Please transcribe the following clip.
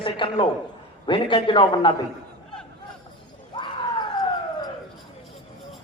సెకండ్లు వెనుకంజలో ఉన్నది.